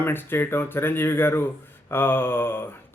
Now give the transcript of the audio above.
Comments చేయటం, చిరంజీవి గారు.